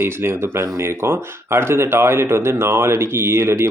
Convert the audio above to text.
சைஸ்லேயும் வந்து பிளான் பண்ணியிருக்கோம். அடுத்து இந்த டாய்லெட் வந்து 4 அடிக்கு 7 அடி.